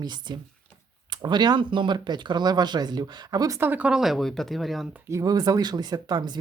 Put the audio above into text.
Місці. Варіант номер 5, королева жезлів. А ви б стали королевою, п'ятий варіант. Якби ви залишилися там, звідки.